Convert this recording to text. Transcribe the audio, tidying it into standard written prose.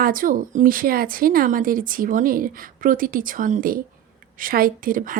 আজও মিশে আছেন আমাদের জীবনের প্রতিটি ছন্দে, সাহিত্যের।